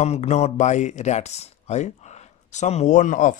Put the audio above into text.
Some gnawed by rats है, some worn off.